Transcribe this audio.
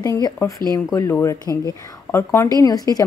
देंगे और फ्लेम को लो रखेंगे और कॉन्टीन्यूसली।